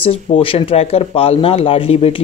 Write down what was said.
Poshan tracker, Palna, Ladli Beti.